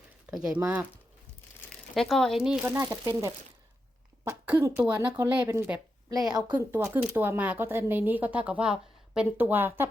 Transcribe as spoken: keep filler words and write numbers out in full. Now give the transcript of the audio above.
ตัวใหญ่มาก แล้วก็ไอ้นี่ก็น่าจะเป็นแบบ ครึ่งตัวนะเขาแล่เป็นแบบแล่เอาครึ่งตัวครึ่งตัวมาก็ในนี้ก็เท่ากับว่าเป็นตัวถ้า